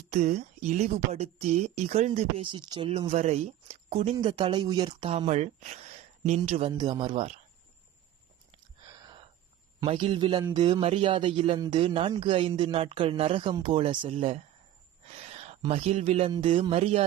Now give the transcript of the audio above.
இழிவுபடுத்தி இகழ்ந்து பேசிச் செல்லும் வரை குனிந்த தலை உயர்த்தாமல் நின்று வந்து அமர்வார். மகிழ்விழந்து மரியாதை இழந்து 4-5 நாட்கள் நரகம் போல செல்ல, மகிழ்விழந்து மரியாதை.